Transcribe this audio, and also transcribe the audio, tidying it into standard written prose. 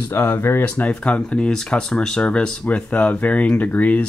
Various knife companies' customer service with varying degrees.